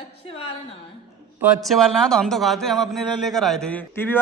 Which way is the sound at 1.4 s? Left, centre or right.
Centre.